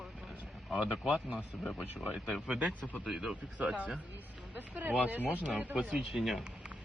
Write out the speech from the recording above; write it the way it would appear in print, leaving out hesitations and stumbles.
Адекватно себе почуваєте? Ведеться фото-відеофіксація? Так, звісно. Безперервно. У вас Я ж можна повідомляю. Посвідчення?